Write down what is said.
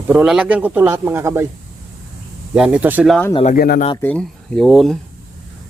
Pero lalagyan ko to lahat mga kabay. Yan, ito sila, nalagyan na natin. Yun.